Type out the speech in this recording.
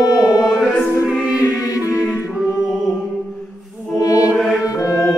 Frigidum, fore.